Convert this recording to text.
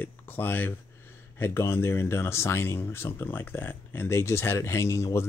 Clive had gone there and done a signing or something like that, and they just had it hanging. It wasn't.